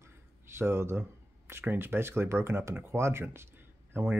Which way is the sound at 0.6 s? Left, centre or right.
Right.